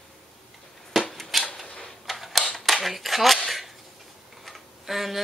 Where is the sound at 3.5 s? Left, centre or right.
Centre.